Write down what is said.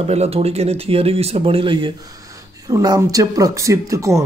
પહેલાં થોડીક એની થિયરી વિશે ભણી લઈએ. એનું નામ છે પ્રક્ષિપ્ત કોણ.